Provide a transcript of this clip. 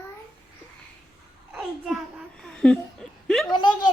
এই জায়গাটাতে। ভুলে।